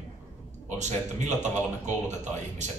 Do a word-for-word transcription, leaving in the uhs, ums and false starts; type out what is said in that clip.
On se, että millä tavalla me koulutetaan ihmiset.